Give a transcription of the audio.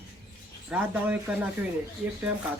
રાત દાડો એક કરી નાખ્યો એને. એક ટાઈમ.